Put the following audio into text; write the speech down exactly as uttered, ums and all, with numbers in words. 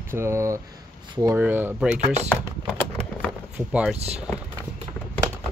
Uh, for uh, breakers, for parts.